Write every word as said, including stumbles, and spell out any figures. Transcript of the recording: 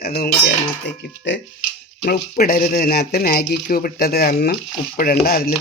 അതും കൂടി അതിനകത്തേക്കിട്ട്, നമ്മൾ ഉപ്പിടരുത് ഇതിനകത്ത്. മാഗി ക്യൂബ് ഇട്ടത് കാരണം ഉപ്പിടണ്ട. അതിൽ.